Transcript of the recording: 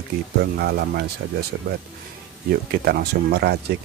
Pengalaman saja sobat. Yuk kita langsung meracik.